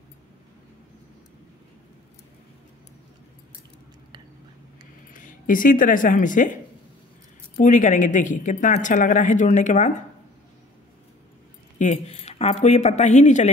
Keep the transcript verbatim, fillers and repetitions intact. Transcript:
इसी तरह से हम इसे पूरी करेंगे। देखिए कितना अच्छा लग रहा है जुड़ने के बाद, ये आपको ये पता ही नहीं चलेगा।